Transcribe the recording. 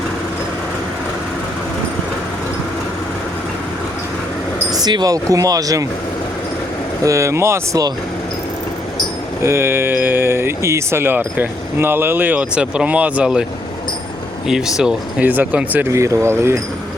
Сівалку мажем масло і солярки. Налили, оце промазали і все, і законсервували.